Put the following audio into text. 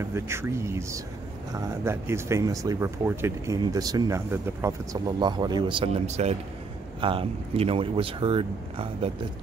Of the trees that is famously reported in the Sunnah that the Prophet ﷺ said, it was heard that the